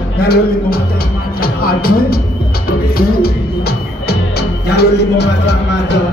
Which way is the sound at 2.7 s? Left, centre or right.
Left.